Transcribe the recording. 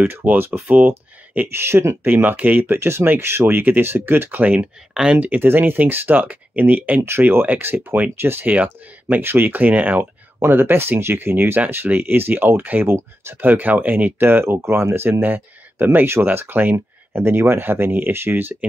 Was before. It shouldn't be mucky, but just make sure you give this a good clean, and if there's anything stuck in the entry or exit point just here, make sure you clean it out. One of the best things you can use actually is the old cable to poke out any dirt or grime that's in there, but make sure that's clean and then you won't have any issues.